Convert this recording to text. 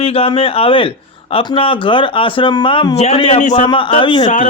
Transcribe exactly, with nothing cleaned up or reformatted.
ગામે આવેલ અપના ઘર આશ્રમમાં મોકલી આપવામાં આવી હતી.